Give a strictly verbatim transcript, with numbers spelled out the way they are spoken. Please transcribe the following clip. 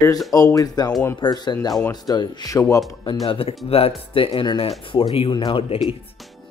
There's always that one person that wants to show up another. That's the internet for you nowadays.